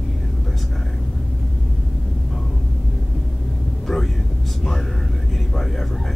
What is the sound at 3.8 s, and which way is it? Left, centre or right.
Vehicle, centre.